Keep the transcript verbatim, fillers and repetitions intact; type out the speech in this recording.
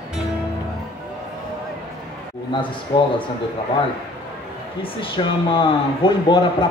Nas escolas onde eu trabalho, que se chama Vou Embora Pra